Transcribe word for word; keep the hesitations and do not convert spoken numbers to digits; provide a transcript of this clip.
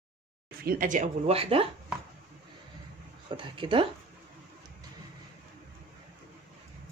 شايفين؟ ادي أول واحدة، خدها كده.